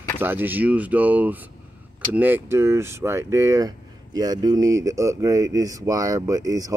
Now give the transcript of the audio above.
So I just used those connectors right there. Yeah, I do need to upgrade this wire, but it's